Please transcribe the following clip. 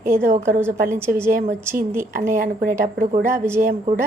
ఏదో ఒకరోజు ఫలించే విజయం వచ్చింది అని అనుకునేటప్పుడు కూడా విజయం కూడా.